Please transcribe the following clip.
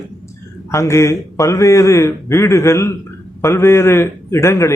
அங்கு பல்வேறு வீடுகள் பல்வேறு இடங்களில்.